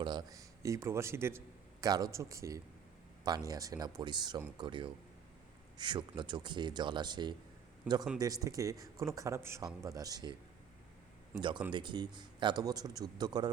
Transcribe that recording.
করা এই প্রবাসীদের কারো চোখে পানি আসে না পরিশ্রম করেও। শুকনো চোখে জল আসে যখন দেশ থেকে কোনো খারাপ সংবাদ আসে, যখন দেখি এত বছর যুদ্ধ করার।